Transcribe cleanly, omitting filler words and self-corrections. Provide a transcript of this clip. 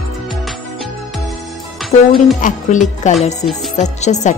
Pouring acrylic colors is such a